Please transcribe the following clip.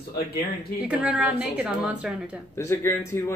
A guaranteed. You can run around naked on Monster Hunter too. There's a guaranteed one.